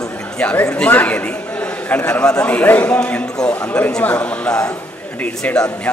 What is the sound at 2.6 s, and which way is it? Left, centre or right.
Speech, left.